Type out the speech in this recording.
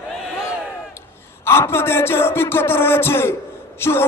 আপনাদের যে অভিজ্ঞতা রয়েছে, সে